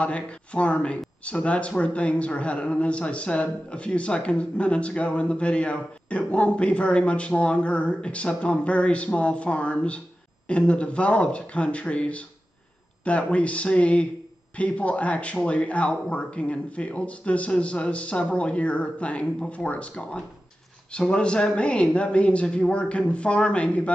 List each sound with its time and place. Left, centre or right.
0.0 s speech: left